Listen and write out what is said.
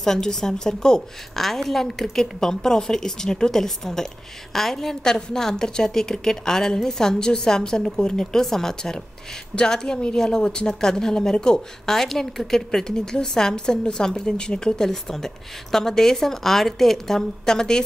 Sanju శాంసన్కు Ireland cricket bumper offer ఇచ్చినట్టు తెలుస్తోంది. Ireland తరఫున అంతర్జాతీయ క్రికెట్ ఆడాలని సంజు శాంసన్ను కోరినట్టు సమాచారం. జాతీయ మీడియాలో వచ్చిన కథనాల మేరకు ఐర్లాండ్ క్రికెట్ ప్రతినిధులు శాంసన్ను సంప్రదించినట్లు తెలుస్తోంది. తమ దేశం ఆడితే తమ దేశ